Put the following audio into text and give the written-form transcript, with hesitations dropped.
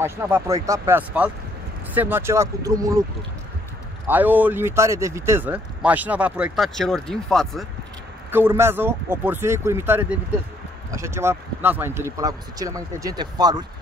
Mașina va proiecta pe asfalt semnul acela cu drumul lucru. Ai o limitare de viteză, mașina va proiecta celor din față că urmează o porțiune cu limitare de viteză. Așa ceva n-ați mai întâlnit până acum. Sunt cele mai inteligente faruri.